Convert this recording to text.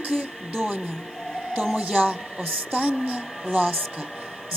Доню, то моя остання ласка.